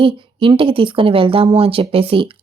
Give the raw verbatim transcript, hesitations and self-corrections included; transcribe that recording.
ఇంటికి తీసుకుని వెళ్దాము అని చెప్పేసి.